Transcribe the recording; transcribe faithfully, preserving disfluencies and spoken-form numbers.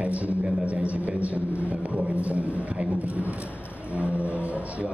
开心跟大家一起分享呃酷儿影展开幕片，呃，希望。